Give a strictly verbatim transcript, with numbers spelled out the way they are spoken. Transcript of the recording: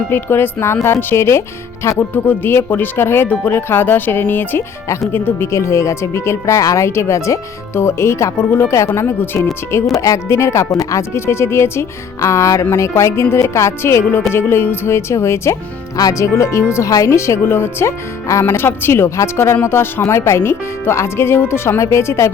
Complete করে স্নান ধান সেরে ঠাকুর ঠুকুর দিয়ে পরিষ্কার হয়ে দুপুরের খাওয়া দাওয়া সেরে নিয়েছি। এখন কিন্তু বিকেল হয়ে গেছে, বিকেল প্রায় আড়াইটে বাজে। তো এই কাপড়গুলোকে এখন আমি গুছিয়ে নিচ্ছি। এগুলো একদিনের কাপড় না, আজ কিছু বেঁচে দিয়েছি আর মানে কয়েকদিন ধরে কাচছি এগুলো, যেগুলো ইউজ হয়েছে হয়েছে, আর যেগুলো ইউজ হয়নি সেগুলো হচ্ছে মানে সব ছিল, ভাঁজ করার মতো আর সময় পাইনি। তো আজকে যেহেতু সময় পেয়েছি তাই।